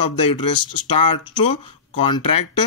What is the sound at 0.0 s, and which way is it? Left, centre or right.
Speech, left.